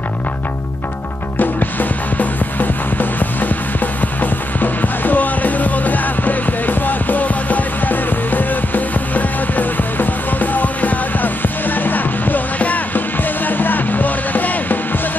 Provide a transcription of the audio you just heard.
ありとあらゆるものが溢れて今日また。